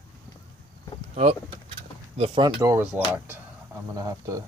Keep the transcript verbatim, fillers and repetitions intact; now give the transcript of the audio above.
Oh, the front door was locked. I'm gonna have to.